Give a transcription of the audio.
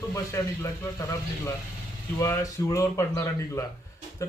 तो बश्या निघाला किंवा खराब निघाला किंवा शिवळावर पडणारा निघाला तर.